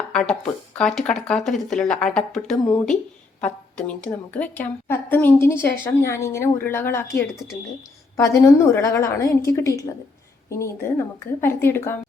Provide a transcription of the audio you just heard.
അടപ്പ്, കാറ്റ് കടക്കാത്ത വിധത്തിലുള്ള അടപ്പിട്ട് മൂടി 10 മിനിറ്റ് നമുക്ക് വെക്കാം. 10 മിനിറ്റിന് ശേഷം ഞാനിങ്ങനെ ഉരുളകളാക്കി എടുത്തിട്ടുണ്ട്. 11 ഉരുളകളാണ് എനിക്ക് കിട്ടിയിട്ടുള്ളത്. ഇനി ഇത് നമുക്ക് പരത്തിയെടുക്കാം.